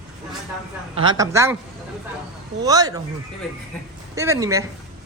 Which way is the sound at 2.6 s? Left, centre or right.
Centre.